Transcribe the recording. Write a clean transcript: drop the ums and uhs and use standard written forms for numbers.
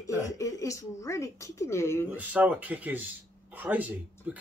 It's really kicking you. The sour kick is crazy.